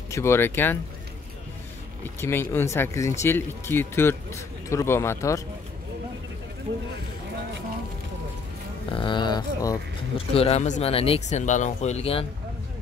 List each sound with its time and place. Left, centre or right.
0.1 s speech: centre
2.0 s speech: centre
8.9 s speech: centre